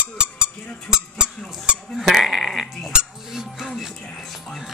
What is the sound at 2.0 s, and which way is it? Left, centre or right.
Goat, centre.